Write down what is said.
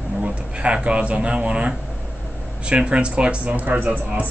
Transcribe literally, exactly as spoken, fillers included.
Wonder what the pack odds on that one are. Shane Prince collects his own cards. That's awesome.